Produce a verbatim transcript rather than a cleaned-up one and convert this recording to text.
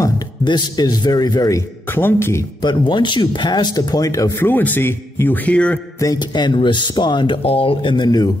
This is very, very clunky, but once you pass the point of fluency, you hear, think, and respond all in the new.